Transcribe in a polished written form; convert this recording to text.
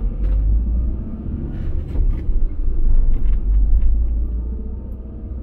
(no speech)